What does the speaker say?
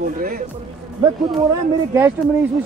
बोल रहे हैं। मैं खुद बोल रहा हूँ, मेरे गेस्ट मैंने इसमें।